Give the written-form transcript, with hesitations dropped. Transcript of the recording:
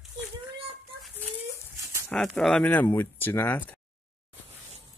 Kigyulladt a fű. Hát valami nem úgy csinált.